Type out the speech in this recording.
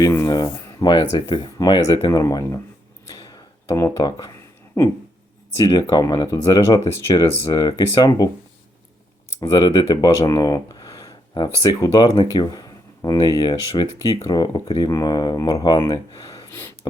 Він має зайти нормально. Тому так. Ну, ціль яка в мене тут? Заряджатись через Кисямбу, зарядити бажано всіх ударників. Вони є швидкі, окрім Моргани.